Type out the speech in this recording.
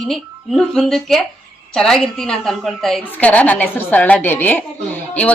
ಇನ್ನು ಮುಂದಕ್ಕೆ ಚೆನ್ನಾಗಿರ್ತೀನಿ ಅಂತ ಅನ್ಕೊಳ್ತಾ ಇದ್ದೀನಿ. ನಮಸ್ಕಾರ, ನನ್ನ ಹೆಸರು ಸರಳಾದೇವಿ. ಇವಾಗ.